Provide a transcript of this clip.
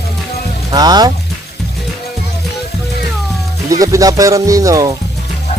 Ha? Hindi ka pinapahiram nino.